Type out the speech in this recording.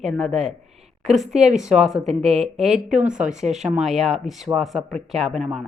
എന്നത് ക്രിസ്തീയ വിശ്വാസത്തിന്റെ ഏറ്റവും സവിശേഷമായ വിശ്വാസ പ്രഖ്യാപനമാണ്.